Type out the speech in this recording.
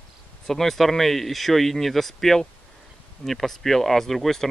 С одной стороны, еще и не доспел, не поспел, а с другой стороны,